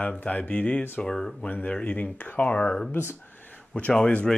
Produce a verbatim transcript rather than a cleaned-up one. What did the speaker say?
Diabetes or when they're eating carbs, which always raises